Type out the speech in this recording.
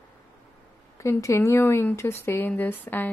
Continuing to stay in this.